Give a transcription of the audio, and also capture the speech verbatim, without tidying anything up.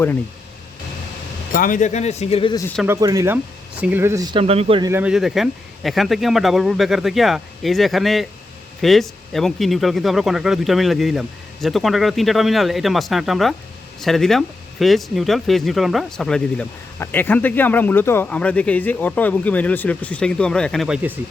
করে নিই। তো আমি দেখেন সিঙ্গেল ফেজের সিস্টেমটা করে নিলাম। সিঙ্গেল ফেজের সিস্টেমটা আমি করে নিলাম। এই যে দেখেন, এখান থেকে আমরা double pole breaker থেকে এই যে এখানে ফেজ এবং কি নিউট্রাল কিন্তু আমরা কন্ডাক্টরের দুই টার্মিনাল দিয়ে দিলাম। যেহেতু কন্ডাক্টরের তিনটা টার্মিনাল, এটা মাঝখানেরটা আমরা ছেড়ে দিলাম, phase neutral phase neutral আমরা সাপ্লাই দিয়ে দিলাম। আর এখান থেকে আমরা মূলত আমরা দেখে এই যে অটো এবং কি ম্যানুয়াল সিলেক্টর সুইচটা কিন্তু আমরা এখানে পাইতেছি।